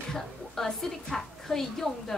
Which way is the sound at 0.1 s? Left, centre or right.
Centre.